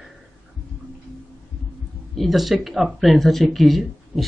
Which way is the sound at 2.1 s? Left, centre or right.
Centre.